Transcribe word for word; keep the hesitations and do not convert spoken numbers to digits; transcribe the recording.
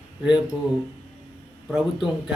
రేపు ప్రభుత్వం.